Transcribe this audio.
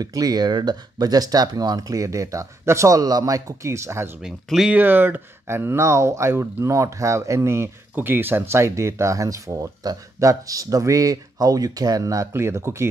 Cleared by just tapping on clear data. That's all. My cookies has been cleared, and now I would not have any cookies and site data henceforth. That's the way how you can clear the cookies.